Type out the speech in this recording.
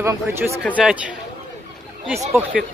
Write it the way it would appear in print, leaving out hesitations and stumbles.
Я вам хочу сказать, здесь пофиг.